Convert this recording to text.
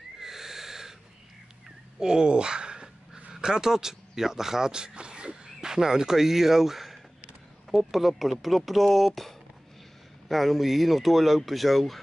Oh, gaat dat? Ja, dat gaat. Nou, dan kan je hier ook. Hop, hop, hop, hop, hop. Nou, dan moet je hier nog doorlopen zo.